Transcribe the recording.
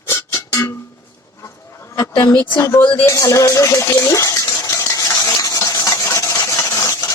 একটা mixing bowl দিয়ে ভালোভাবে ঘেটিয়ে নিই।